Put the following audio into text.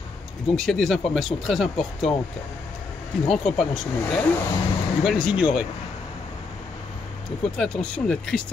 Et donc s'il y a des informations très importantes qui ne rentrent pas dans ce modèle, il va les ignorer. Donc il faut faire attention de la.